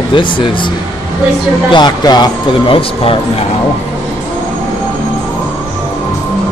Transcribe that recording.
This is blocked off for the most part now.